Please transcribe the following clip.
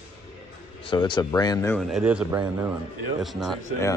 So it's a brand new one. It is a brand new one. Yep, it's not, yeah.